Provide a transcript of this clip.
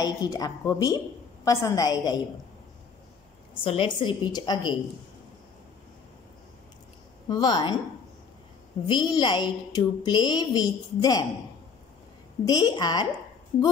Like it, आपको भी पसंद आएगा ये। So let's repeat again. 1. We like to play with them. They are good.